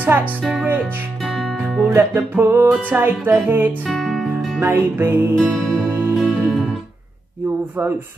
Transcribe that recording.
Tax the rich, we'll let the poor take the hit. Maybe you'll vote.